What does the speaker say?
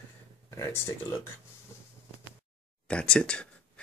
All right, let's take a look. That's it.